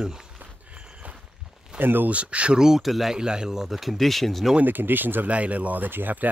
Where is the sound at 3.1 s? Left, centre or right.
Centre.